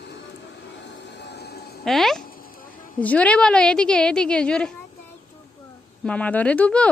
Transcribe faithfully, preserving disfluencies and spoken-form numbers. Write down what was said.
হ্যাঁ, জোরে বলো, এদিকে এদিকে জোরে। মামা ধরে দেবো।